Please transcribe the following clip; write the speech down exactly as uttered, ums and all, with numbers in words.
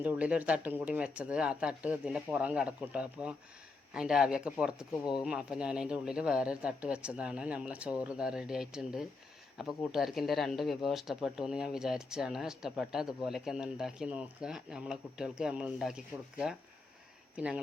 അതിന്റെ ഉള്ളിലൊരു തട്ടും കൂടി വെച്ചത്. ആ തട്ട് ഇതിന്റെ പുറം കിടക്കും കേട്ടോ. അപ്പോൾ അതിന്റെ ആവിയൊക്കെ പുറത്തേക്ക് പോകും. അപ്പോൾ ഞാൻ അതിന്റെ ഉള്ളിൽ വേറൊരു തട്ട് വെച്ചതാണ്. നമ്മളെ ചോറ് ഇതാ റെഡി ആയിട്ടുണ്ട്. അപ്പോൾ കൂട്ടുകാർക്ക് എന്റെ രണ്ട് വിഭവം ഇഷ്ടപ്പെട്ടു എന്ന് ഞാൻ വിചാരിച്ചാണ്. ഇഷ്ടപ്പെട്ട അതുപോലെയൊക്കെ ഒന്ന് ഉണ്ടാക്കി നോക്കുക. നമ്മളെ കുട്ടികൾക്ക് നമ്മൾ ഉണ്ടാക്കി കൊടുക്കുക. പിന്നെ ഞങ്ങൾ.